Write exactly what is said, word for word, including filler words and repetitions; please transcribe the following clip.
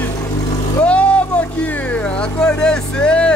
Ô, Boquinha! Acordei cedo!